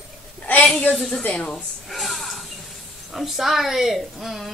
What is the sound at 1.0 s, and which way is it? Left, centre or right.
Speech, centre.